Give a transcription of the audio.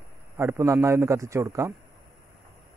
അടുപ്പ് നന്നായി ഒന്ന് കത്തിച്ചു കൊടുക്കാം.